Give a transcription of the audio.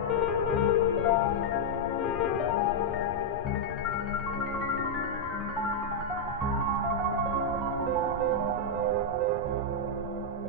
(no speech)